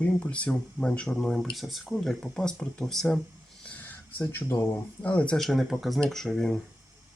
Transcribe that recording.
Імпульсів, менше одного імпульса в секунду, як по паспорту, все чудово. Але це ще не показник, що він.